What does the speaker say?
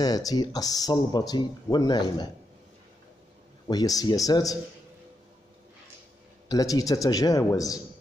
الصلبة والناعمة، وهي السياسات التي تتجاوز.